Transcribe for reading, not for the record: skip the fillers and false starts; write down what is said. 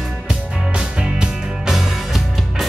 (no speech)